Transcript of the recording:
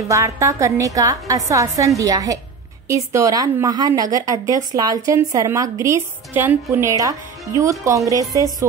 वार्ता करने का आश्वासन दिया है। इस दौरान महानगर अध्यक्ष लालचंद शर्मा, गिरीश चंद पुनेड़ा, यूथ कांग्रेस से